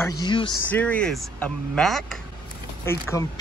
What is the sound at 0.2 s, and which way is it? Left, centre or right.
Speech, centre.